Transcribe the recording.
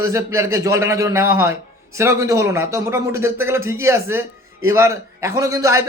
বাংলাদেশের প্লেয়ারকে জল টানার জন্য নেওয়া হয়, সেটাও কিন্তু হলো না। তো মোটামুটি দেখতে গেলে ঠিকই আছে। এবার এখনও কিন্তু আইপিএল।